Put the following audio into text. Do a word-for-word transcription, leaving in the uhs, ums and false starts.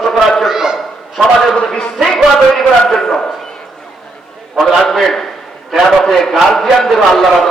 করার জন্য, সমাজের মধ্যে বিশৃঙ্খলা তৈরি করার জন্য। মনে রাখবেন, কেয়ামতে গার্জিয়ানদের আল্লাহর।